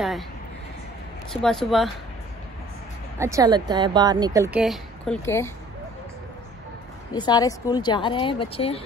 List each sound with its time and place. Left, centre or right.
1.3 s speech: centre
3.2 s speech: centre
7.2 s a woman's voice: centre